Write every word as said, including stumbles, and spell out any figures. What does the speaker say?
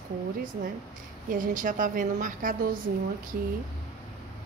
Cores, né? E a gente já tá vendo o marcadorzinho aqui.